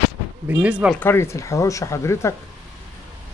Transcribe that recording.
بالنسبة لقرية الحواوشي حضرتك.